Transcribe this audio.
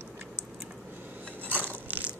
(no speech)